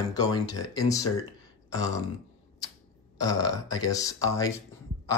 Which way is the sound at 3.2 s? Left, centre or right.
Centre.